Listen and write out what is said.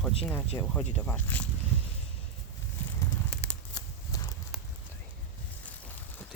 Chocina, gdzie uchodzi do Warty.